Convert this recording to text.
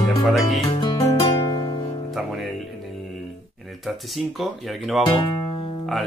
Después de aquí estamos en el traste 5 y aquí nos vamos al